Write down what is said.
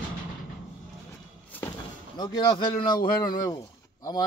No quiero hacerle un agujero nuevo. Vamos.